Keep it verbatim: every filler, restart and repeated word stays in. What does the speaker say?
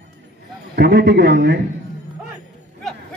கமிட்டிக்கு வாங்க.